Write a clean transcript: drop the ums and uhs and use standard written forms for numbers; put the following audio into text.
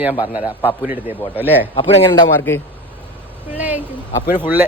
ഞാൻ പറഞ്ഞുതരാം. അപ്പൊ അപ്പുവിന്റെ അടുത്തേ പോട്ടോ അല്ലേ? അപ്പുന് എങ്ങനെ ഉണ്ടാവും മാർക്ക്? അപ്പുന് ഫുള്ള്.